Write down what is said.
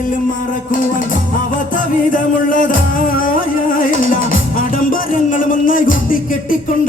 മറക്കുവാൻ അവത വിധമുള്ളതായ എല്ലാ ആഡംബരങ്ങളും ഒന്നായി കൂട്ടിക്കെട്ടിക്കൊണ്ട്.